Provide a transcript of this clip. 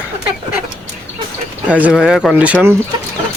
এই যে ভাইয়া কন্ডিশন।